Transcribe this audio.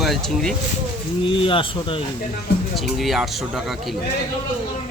চিংড়ি? চিংড়ি 800 টাকা কেজি। চিংড়ি 800 টাকা কিলো।